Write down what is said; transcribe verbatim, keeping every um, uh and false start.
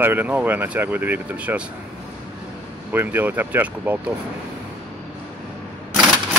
Ставили новое на тяговый двигатель. Сейчас будем делать обтяжку болтов.